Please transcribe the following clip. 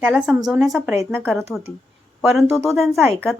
त्याला समजवण्याचा प्रयत्न करत होती, परंतु तो त्यांचा ऐकत.